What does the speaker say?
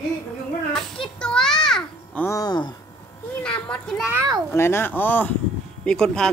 กี่ตัว อ๋อ นี่น้ำหมดกินแล้ว อะไรนะ อ๋อ มีคนพา